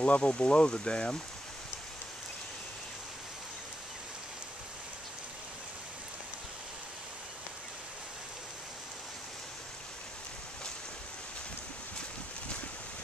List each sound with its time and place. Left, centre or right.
0.0 s speech: left